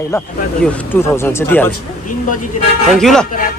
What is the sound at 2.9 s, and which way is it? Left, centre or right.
Speech, centre.